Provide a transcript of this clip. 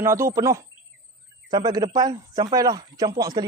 Tu penuh. Sampai ke depan, sampailah campur sekali.